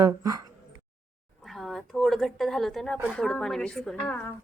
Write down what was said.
हा, थोडं घट्ट झालं होतं ना, आपण थोडं पाणी मिक्स करून. हा.